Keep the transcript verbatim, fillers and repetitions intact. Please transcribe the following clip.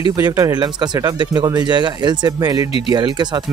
Projector headlamps का setup देखने को मिल जाएगा एल शेप में L E D D R L के साथ।